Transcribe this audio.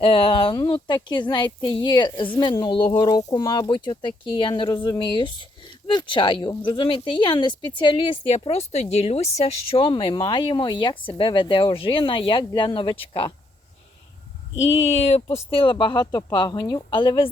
Ну, такі, знаєте, є з минулого року, мабуть, отакі, я не розуміюсь. Вивчаю. Розумієте, я не спеціаліст, я просто ділюся, що ми маємо і як себе веде ожина, як для новачка. І пустила багато пагонів, але ви